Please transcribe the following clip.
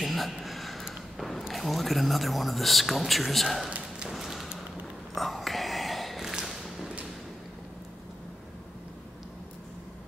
Okay, we'll look at another one of the sculptures. Okay.